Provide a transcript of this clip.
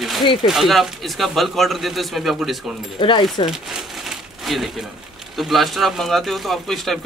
350। अगर आप इसका बल्क ऑर्डर देते हो इसमें भी आपको डिस्काउंट मिलेगा। Right sir. ये देखिए मैम, तो ब्लास्टर आप मंगाते हो तो आपको इस टाइप।